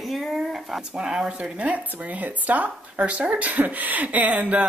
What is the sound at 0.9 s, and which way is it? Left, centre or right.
Speech, centre.